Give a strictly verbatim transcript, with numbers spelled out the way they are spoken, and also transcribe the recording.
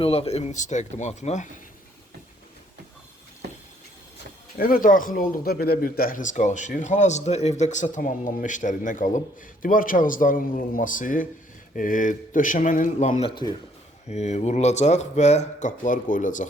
Olaraq evin iç təqdimatına. Evə daxil olduqda belə bir dəhliz qarşılayır. Hal-hazırda evdə qısa tamamlanma işləri nə qalıb? Divar kağızlarının vurulması, e, döşəmənin laminatı e, vurulacaq və qapılar qoyulacaq.